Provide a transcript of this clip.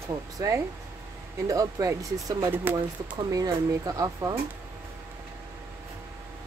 Cups, right? In the upright, this is somebody who wants to come in and make an offer.